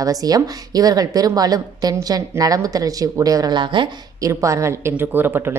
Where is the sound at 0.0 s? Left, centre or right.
Right.